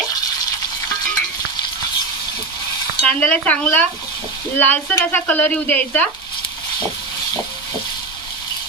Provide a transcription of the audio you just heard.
कांद्याला चांगला लालसर असा कलर येऊ द्यायचा.